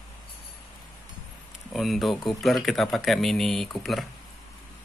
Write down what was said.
Untuk coupler kita pakai mini coupler.